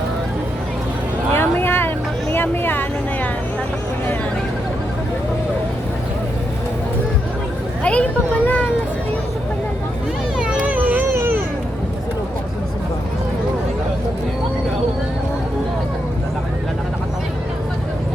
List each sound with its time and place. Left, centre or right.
1.3 s vehicle: left
2.3 s a sound: left
7.9 s children playing: centre
10.3 s cat: centre
10.8 s cat: right